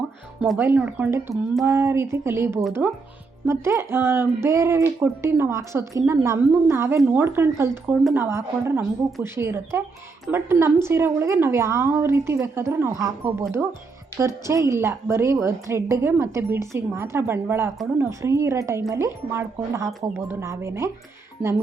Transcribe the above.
Mobile ನೋಡಿಕೊಂಡೆ ತುಂಬ ರೀತಿ ಕಲಿಬೋದು. ಮತ್ತು ಬೇರೆಯವ್ರಿಗೆ ಕೊಟ್ಟು ನಾವು ಹಾಕ್ಸೋದ್ಕಿಂತ ನಮಗೆ ನಾವೇ ನೋಡ್ಕೊಂಡು ಕಲಿತ್ಕೊಂಡು ನಾವು ಹಾಕ್ಕೊಂಡ್ರೆ ನಮಗೂ ಖುಷಿ ಇರುತ್ತೆ. ಬಟ್ ನಮ್ಮ ಸೀರೆಗಳಿಗೆ ನಾವು ಯಾವ ರೀತಿ ಬೇಕಾದರೂ ನಾವು ಹಾಕ್ಕೋಬೋದು, ಖರ್ಚೇ ಇಲ್ಲ. ಬರೀ ಥ್ರೆಡ್ಗೆ ಮತ್ತು ಬೀಡ್ಸಿಗೆ ಮಾತ್ರ ಬಂಡವಾಳ ಹಾಕ್ಕೊಂಡು ನಾವು ಫ್ರೀ ಇರೋ ಟೈಮಲ್ಲಿ ಮಾಡ್ಕೊಂಡು ಹಾಕ್ಕೋಬೋದು ನಾವೇ. ನಮಗೆ.